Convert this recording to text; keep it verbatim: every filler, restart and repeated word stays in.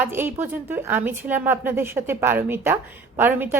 আজ এই পর্যন্ত। আমি ছিলাম আপনাদের সাথে পারমিতা। পারমিতা।